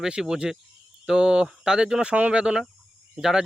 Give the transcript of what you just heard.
বেশি বোঝে। তো তাদের জন্য সমবেদনা যারা।